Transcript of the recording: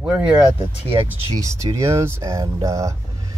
We're here at the TXG Studios, and